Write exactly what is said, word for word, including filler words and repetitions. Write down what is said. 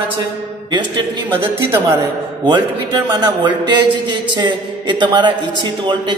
છે. રિયોસ્ટેટની મદદથી તમારે વોલ્ટમીટરમાંના વોલ્ટેજ જે છે એ તમારા ઈચ્છિત વોલ્ટેજ.